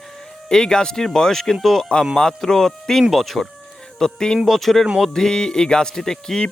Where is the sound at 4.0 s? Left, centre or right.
Centre.